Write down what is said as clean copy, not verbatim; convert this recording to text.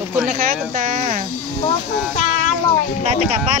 ขอบคุณนะคะคุณตา บอกคุณตาอร่อย ตาจะกลับบ้าน